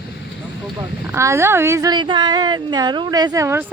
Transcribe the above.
આ જો વીજળી થાય ને રૂડે છે વરસાદ.